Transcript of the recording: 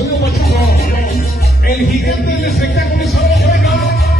Pachuco, el gigante del espectáculo Isabel.